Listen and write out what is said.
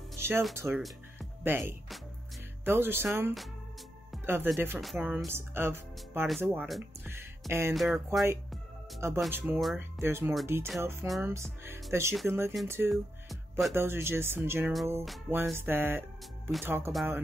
Sheltered bay. Those are some of the different forms of bodies of water, and there are quite a bunch more. There's more detailed forms that you can look into, but those are just some general ones that we talk about.